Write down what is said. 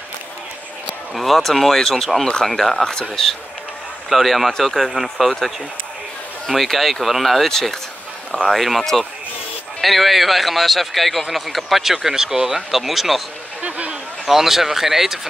Wat een mooie zonsondergang daar achter is. Claudia maakt ook even een fotootje. Moet je kijken, wat een uitzicht. Oh, helemaal top. Anyway, wij gaan maar eens even kijken of we nog een carpaccio kunnen scoren. Dat moest nog. Maar anders hebben we geen eten.